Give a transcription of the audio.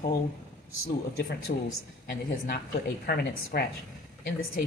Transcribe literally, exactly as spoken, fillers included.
Whole slew of different tools, and it has not put a permanent scratch in this table.